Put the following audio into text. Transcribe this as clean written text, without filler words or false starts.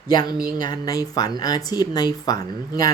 ยังมีงานในฝันอาชีพในฝันงาน